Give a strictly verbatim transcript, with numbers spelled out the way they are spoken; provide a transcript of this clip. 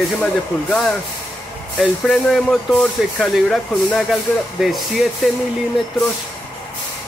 Décimas de pulgada. El freno de motor se calibra con una galga de siete milímetros.